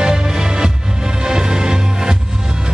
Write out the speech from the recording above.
(no speech)